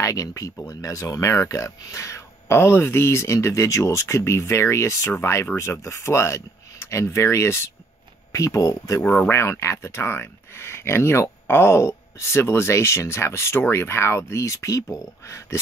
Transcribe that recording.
Dragon people in Mesoamerica. All of these individuals could be various survivors of the flood and various people that were around at the time. And, you know, all civilizations have a story of how these people, the